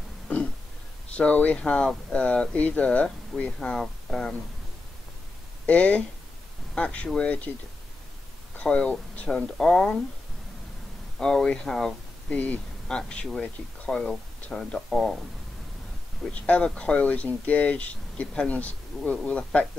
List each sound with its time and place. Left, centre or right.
1.1 s speech: centre
5.7 s speech: centre
8.5 s speech: centre
11.1 s speech: centre
16.3 s speech: centre